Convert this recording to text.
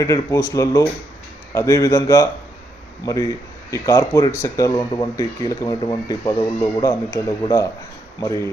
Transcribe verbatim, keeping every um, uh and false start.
పోస్టులలో, అదేవిధంగా మరి ఈ కార్పొరేట్ సెక్టార్లో ఉన్నటువంటి కీలకమైనటువంటి పదవుల్లో కూడా, అన్నిట్లలో కూడా మరి.